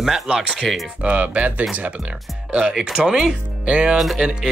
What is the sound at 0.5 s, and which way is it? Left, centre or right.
Speech, centre.